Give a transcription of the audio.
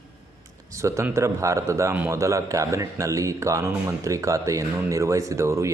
ಸ್ವತಂತ್ರ ಭಾರತದ ಮೊದಲ ಕ್ಯಾಬಿನೆಟ್ನಲ್ಲಿ ಕಾನೂನು ಮಂತ್ರಿ ಖಾತೆಯನ್ನು ನಿರ್ವಹಿಸಿದವರು.